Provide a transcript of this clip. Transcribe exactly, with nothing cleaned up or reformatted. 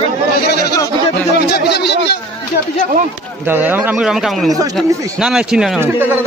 দাদা, আমাকে আমাকে আমাকে না না, ঠিক না না।